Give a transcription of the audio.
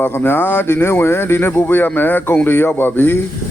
ခင်ဗျာ။ ဒီနေ့ဝင် ဒီနေ့ပို့ပေးရမယ် ကုန်တွေရောက်ပါပြီ။